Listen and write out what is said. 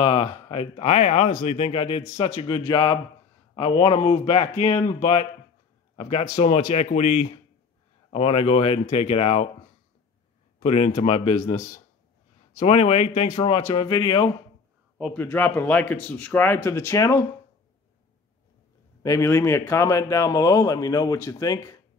I honestly think I did such a good job. I want to move back in, but I've got so much equity. I want to go ahead and take it out, put it into my business. So anyway, thanks for watching my video. Hope you'll drop a like and subscribe to the channel. Maybe leave me a comment down below. Let me know what you think.